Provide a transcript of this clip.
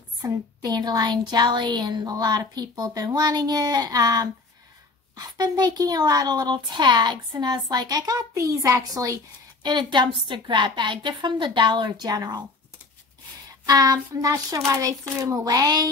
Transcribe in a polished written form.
Some dandelion jelly, and a lot of people have been wanting it. I've been making a lot of little tags, and I was like, I got these actually in a dumpster grab bag. They're from the Dollar General. I'm not sure why they threw them away.